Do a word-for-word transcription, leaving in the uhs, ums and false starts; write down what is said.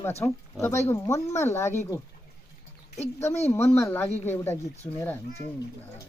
छौँ। तपाईँको मनमा लागेको, एकदमै मनमा लागेको एउटा गीत सुनेर हामी चाहिँ।